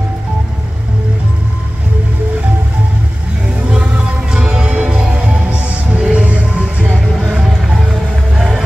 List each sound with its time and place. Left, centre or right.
3.7 s music: centre
7.4 s music: centre